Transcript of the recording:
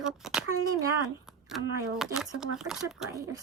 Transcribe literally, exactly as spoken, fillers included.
이거 팔리면 아마 요게 재고가 끝일 거예요.